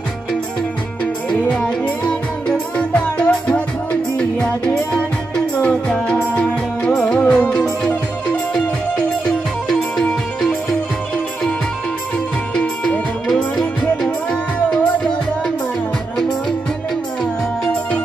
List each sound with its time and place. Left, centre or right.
1.4 s music: centre
13.3 s music: centre